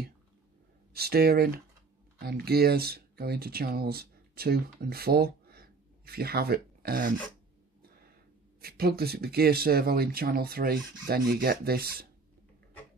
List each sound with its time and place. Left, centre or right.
0.9 s speech: right
8.5 s speech: right